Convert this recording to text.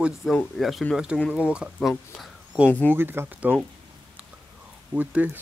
Posição e assumiu a segunda colocação com Hulk de capitão. O